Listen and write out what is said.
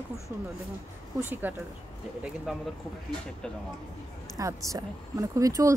খুব সুন্দর দেখুন, কুশি কাটার। এটা কিন্তু আমাদের খুব হিট একটা জামা। আচ্ছা, মানে খুবই চলছে।